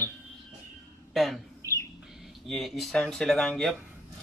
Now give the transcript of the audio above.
10। ये इस हैंड से लगाएंगे अब।